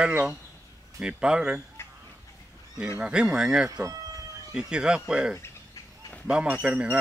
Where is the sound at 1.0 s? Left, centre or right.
Centre.